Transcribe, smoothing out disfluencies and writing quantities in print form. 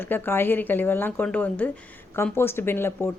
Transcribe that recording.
இருக்க காய்கறி கழிவெல்லாம் கொண்டு வந்து கம்போஸ்ட் பின்னில் போட்டு.